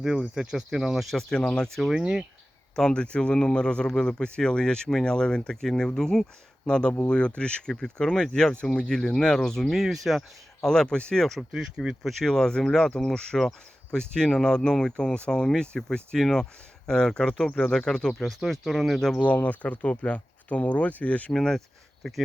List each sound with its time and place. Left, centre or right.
0.0 s speech: centre
1.1 s speech: centre
1.9 s speech: centre
2.7 s speech: centre
10.7 s speech: centre
11.3 s speech: centre
12.2 s speech: centre
18.2 s speech: centre
19.2 s speech: left
21.3 s speech: centre
22.0 s speech: centre